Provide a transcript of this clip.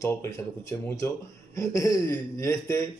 Porque ya lo escuché mucho. Y este.